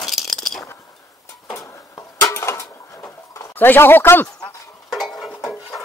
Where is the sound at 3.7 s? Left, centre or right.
Left.